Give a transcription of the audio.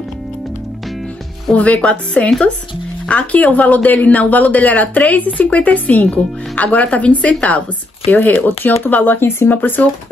O V400. Aqui o valor dele não, o valor dele era 3,55. Agora tá 20 centavos. Eu tinha outro valor aqui em cima, por isso.